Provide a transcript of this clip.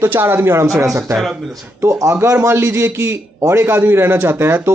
तो 4 आदमी आराम से रह सकता है। तो अगर मान लीजिए कि और एक आदमी रहना चाहता है तो।